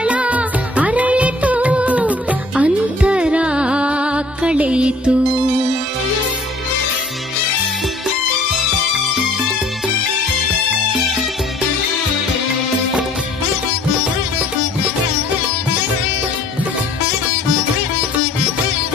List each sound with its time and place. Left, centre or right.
0.0 s music: right